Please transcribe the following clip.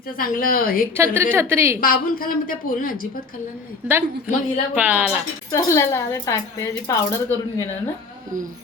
चांगलं हे छत्री छत्री. बाबून खाल्ला, मग त्या पोरीनं अजिबात खाल्ला नाही. दाख. मग हिला पळाला. चला, आता टाकते. याची पावडर करून घेणार ना. हम्म.